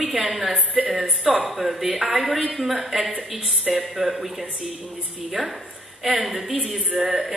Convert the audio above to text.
We can stop the algorithm at each step we can see in this figure, and this is